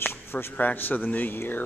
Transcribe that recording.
First practice of the new year.